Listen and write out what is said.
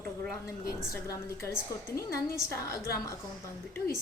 ಫೋಟೋಗಳ ನಿಮಗೆ ಇನ್ಸ್ಟಾಗ್ರಾಮಲ್ಲಿ ಕಳಿಸ್ಕೊಡ್ತೀನಿ. ನನ್ನ ಇನ್ಸ್ಟಾಗ್ರಾಮ್ ಅಕೌಂಟ್ ಬಂದುಬಿಟ್ಟು.